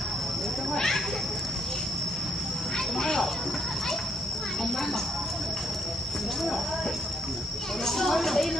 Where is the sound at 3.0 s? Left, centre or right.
Centre.